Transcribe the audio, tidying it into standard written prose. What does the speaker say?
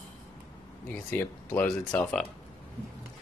You can see it blows itself up.